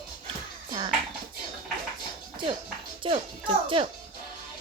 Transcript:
자, 쭉, 쭉, 쭉, 쭉.